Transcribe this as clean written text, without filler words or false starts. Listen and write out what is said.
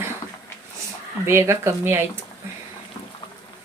ಬೇಗ ಕಮ್ಮಿ ಆಯಿತು.